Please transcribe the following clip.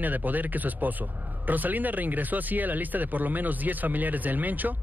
De poder que su esposo. Rosalinda reingresó así a la lista de por lo menos 10 familiares del Mencho.